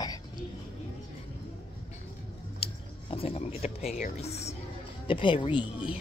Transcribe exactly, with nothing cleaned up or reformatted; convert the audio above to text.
I think I'm gonna get the Perry's. The Perry.